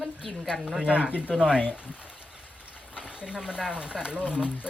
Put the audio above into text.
มันกินกัน ตัว เนาะจ้ะ ใหญ่กินตัวหน่อย เป็นธรรมดาของสัตว์โลกเนาะ